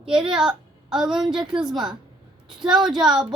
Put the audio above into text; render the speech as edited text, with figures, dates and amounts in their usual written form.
Geri alınca kızma. Tüten ocağı.